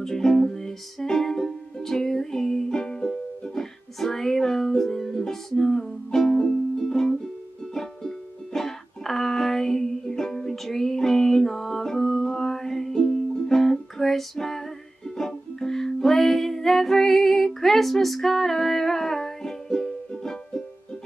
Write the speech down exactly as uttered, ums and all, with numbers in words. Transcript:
Children listen to hear the sleigh bells in the snow. I'm dreaming of a white Christmas with every Christmas card I write.